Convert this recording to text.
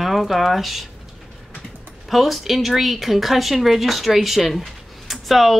Oh gosh. Post-injury concussion registration. So